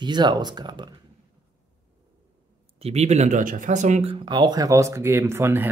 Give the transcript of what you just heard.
Dieser Ausgabe. Die Bibel in deutscher Fassung, auch herausgegeben von